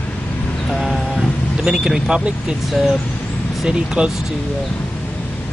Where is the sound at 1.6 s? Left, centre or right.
Centre.